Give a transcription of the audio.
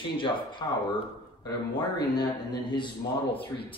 Change off power, but I'm wiring that, and then his Model 3.